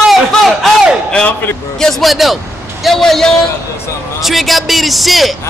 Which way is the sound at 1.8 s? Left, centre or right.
Centre.